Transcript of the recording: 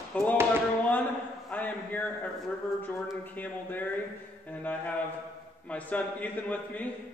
Hello everyone, I am here at River Jordan Camel Dairy and I have my son Ethan with me.